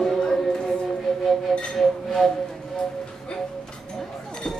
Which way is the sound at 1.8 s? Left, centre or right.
Centre.